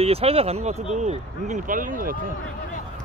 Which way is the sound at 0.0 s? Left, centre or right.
Right.